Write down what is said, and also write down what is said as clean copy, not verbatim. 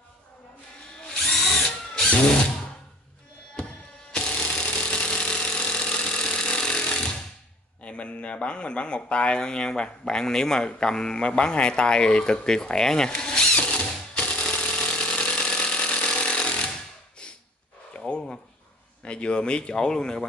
Này mình bắn một tay thôi nha các bạn. Bạn nếu mà cầm bắn hai tay thì cực kỳ khỏe nha. Chỗ luôn không? Này vừa mí chỗ luôn nè các bạn.